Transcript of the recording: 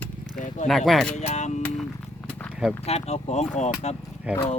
แต่ก็ หนักมาก จะพยายาม ครับ คัดเอาของออกครับ ครับ ก็